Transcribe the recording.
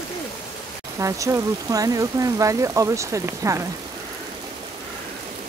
بچه ها رودخونه نگاه کنیم ولی آبش خیلی کمه.